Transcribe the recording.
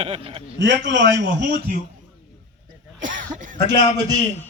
એકલો આવ્યો, શું થયું? એટલે આ બધી.